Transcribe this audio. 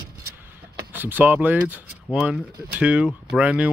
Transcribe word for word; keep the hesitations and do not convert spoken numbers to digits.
Some saw blades, one, two, brand new.